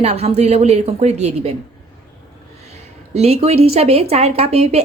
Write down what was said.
আলহামদুলিল্লাহ বলে এরকম করে দিয়ে দিবেন। লিকুইড হিসাবে চায়ের কাপে মেপে।